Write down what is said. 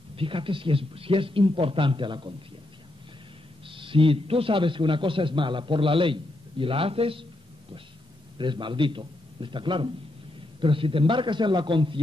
Fíjate si es importante la conciencia. Si tú sabes que una cosa es mala por la ley y la haces, pues eres maldito, está claro. Pero si te embarcas en la conciencia,